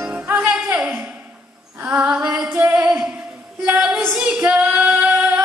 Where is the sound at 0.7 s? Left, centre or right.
Right.